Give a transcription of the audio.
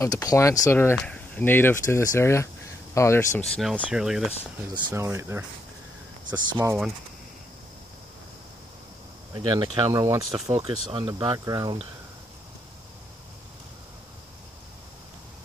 Of the plants that are native to this area. Oh, there's some snails here. Look at this. There's a snail right there. It's a small one. Again, the camera wants to focus on the background.